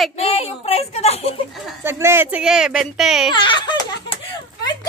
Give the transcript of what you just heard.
May, yung price ko na. Saglit, sige, 20.